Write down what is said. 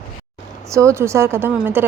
So చూసారు కదా, మేమైతే.